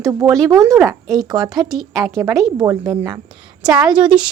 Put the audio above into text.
তো বলি বন্ধুরা, এই কথাটি একেবারেই বলবেন না। চাল যদি